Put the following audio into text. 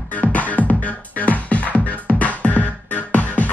(no speech)